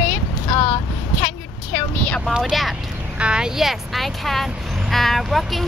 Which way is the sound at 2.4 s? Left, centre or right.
Centre.